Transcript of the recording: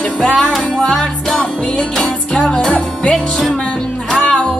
Devouring what it's gonna be again, it's covered up with bitumen. How